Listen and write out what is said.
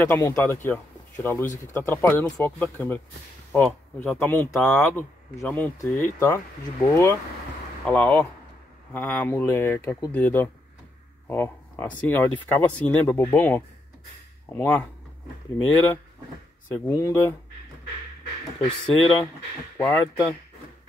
Já tá montado aqui, ó. Vou tirar a luz aqui que tá atrapalhando o foco da câmera. Ó, já tá montado. Já montei, tá? De boa. Olha lá, ó. Ah, moleque, ó com o dedo, ó. Ó, assim, ó. Ele ficava assim, lembra? Bobão, ó. Vamos lá. Primeira, segunda, terceira, quarta.